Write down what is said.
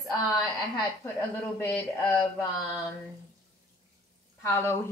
I had put a little bit of Palo.